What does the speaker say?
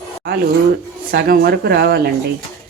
పాలు సగం వరకు రావాలండి.